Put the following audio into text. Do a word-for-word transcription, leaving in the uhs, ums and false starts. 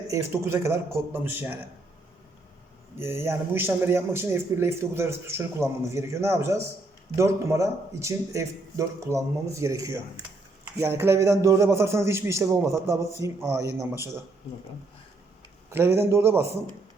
F dokuza kadar kodlamış yani. E, Yani bu işlemleri yapmak için F bir ile F dokuz arası tuşları kullanmamız gerekiyor. Ne yapacağız? dört numara için F dört kullanmamız gerekiyor. Yani klavyeden dörde basarsanız hiçbir işlev olmaz. Hatta basayım. Aa, yeniden başladı. Dur bakalım. Klavyeden dörde bastım.